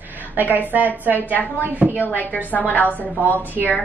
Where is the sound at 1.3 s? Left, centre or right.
Left.